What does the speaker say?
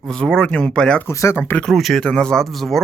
В зворотньому порядку, все там прикручуєте назад в зворотньому.